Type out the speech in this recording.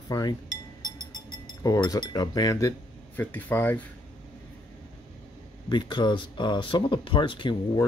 Find, or is it a Bandit 55? Because some of the parts can work.